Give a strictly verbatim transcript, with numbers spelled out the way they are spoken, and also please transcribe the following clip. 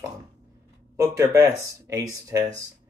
Fun. Looked their best, aced the test.